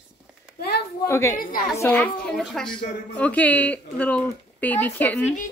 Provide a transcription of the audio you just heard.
Okay, so ask him the question. Okay, little baby kitten.